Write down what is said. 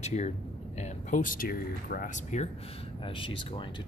Anterior and posterior grasp here as she's going to